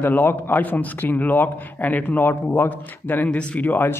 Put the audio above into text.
The lock iPhone screen lock and it not work, then in this video I'll